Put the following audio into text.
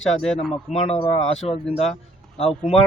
ಅದೇ ನಮ್ಮ ಕುಮಾರಣ್ಣವರ ಆಶೀರ್ವಾದದಿಂದ ನಾವು ಕುಮಾರ.